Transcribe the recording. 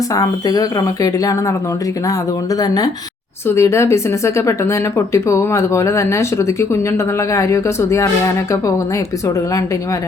സാമ്പത്തിക ക്രമക്കേടിലാണ് നടന്നുകൊണ്ടിരിക്കുന്നത്. അതുകൊണ്ട് തന്നെ ശ്രുതിയുടെ ബിസിനസ്സൊക്കെ പെട്ടെന്ന് തന്നെ പൊട്ടിപ്പോവും. അതുപോലെ തന്നെ ശ്രുതിക്ക് കുഞ്ഞുണ്ടെന്നുള്ള കാര്യമൊക്കെ ശ്രുതി അറിയാനൊക്കെ പോകുന്ന എപ്പിസോഡുകളാണ് ഇനി വരാൻ.